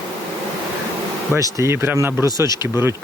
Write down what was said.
Бачите, її прямо на брусочки беруть.